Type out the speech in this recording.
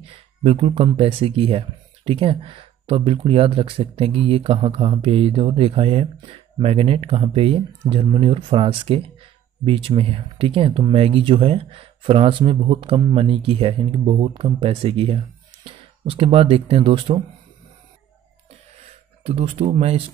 बिल्कुल कम पैसे की है। ठीक है, तो आप बिल्कुल याद रख सकते हैं कि ये कहाँ कहाँ पे ये जो रेखा है मैग्नेट कहाँ पे, ये जर्मनी और फ्रांस के बीच में है। ठीक है, तो मैगी जो है फ्रांस में बहुत कम मनी की है, यानी कि बहुत कम पैसे की है। उसके बाद देखते हैं दोस्तों, तो दोस्तों मैं इस